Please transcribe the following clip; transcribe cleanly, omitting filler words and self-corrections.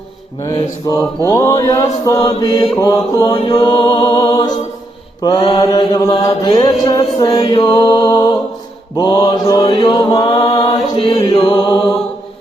Низько в пояс тобі поклонюсь перед владичицею, Божою Матір'ю.